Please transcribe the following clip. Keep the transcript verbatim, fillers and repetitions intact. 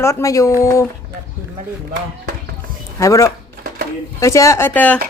รถมาอยู่ อยากกินมาดิ้นบ่ หายบ่ดอก เออเชอเออเตอ